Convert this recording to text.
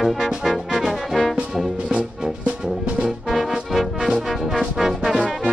(no speech)